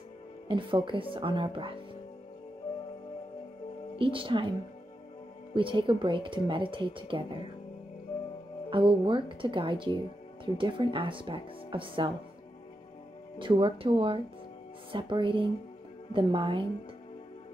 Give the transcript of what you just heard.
And focus on our breath. Each time we take a break to meditate together, I will work to guide you through different aspects of self, to work towards separating the mind.